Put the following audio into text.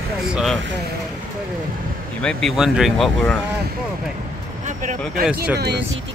So, you might be wondering what we're on. But look at those jugglers.